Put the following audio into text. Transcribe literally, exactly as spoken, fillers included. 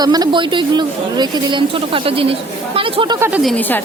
মানে বই টইগুলো রেখে দিলেন, ছোটোখাটো জিনিস, মানে ছোটোখাটো জিনিস আর।